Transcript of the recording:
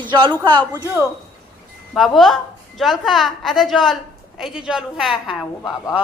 জলু খাও পুজো বাবু, জল খা, এত জল, এই যে জলু। হ্যাঁ হ্যাঁ, ও বাবা।